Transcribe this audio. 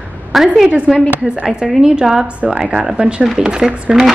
Honestly, I just went because I started a new job, so I got a bunch of basics for my